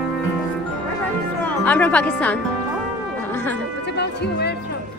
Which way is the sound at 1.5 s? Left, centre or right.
Centre.